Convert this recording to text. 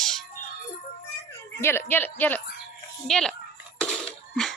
गेलं गेलं गेलं गेलं.